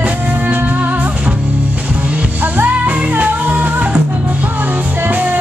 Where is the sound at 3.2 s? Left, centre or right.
Right.